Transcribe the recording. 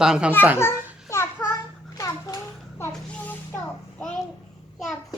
ตามคำสั่ง อย่าเพิ่งอย่าเพิ่งอย่าเพิ่งตกได้อย่า